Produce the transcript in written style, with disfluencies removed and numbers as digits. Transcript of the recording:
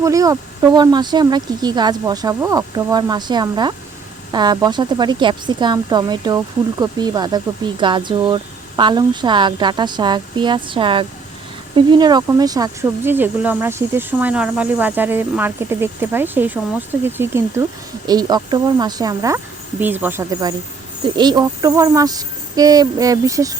বলি অক্টোবর মাসে আমরা কি কি গাছ বসাবো। অক্টোবর মাসে আমরা বসাতে পারি ক্যাপসিকাম, টমেটো, ফুলকপি, বাঁধাকপি, গাজর, পালং শাক, ডাঁটা শাক, পেঁয়াজ শাক, বিভিন্ন রকমের শাক সবজি যেগুলো আমরা শীতের সময় নর্মালি বাজারে মার্কেটে দেখতে পাই, সেই সমস্ত কিছুই কিন্তু এই অক্টোবর মাসে আমরা বীজ বসাতে পারি। তো এই অক্টোবর মাসকে বিশেষ